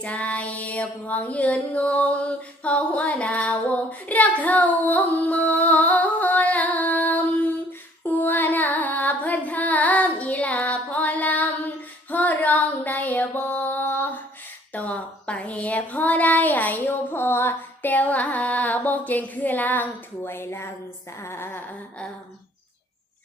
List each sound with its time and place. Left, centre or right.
0.0 s music: left
12.1 s child singing: left
13.3 s mantra: left
14.7 s a sound: left
17.9 s music: left
21.2 s a woman's voice: left